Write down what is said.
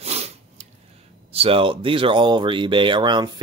So these are all over eBay, around